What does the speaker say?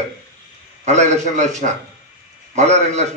మళ్ళీ ఎలక్షన్లో వచ్చిన మళ్ళీ 2 లక్షలు.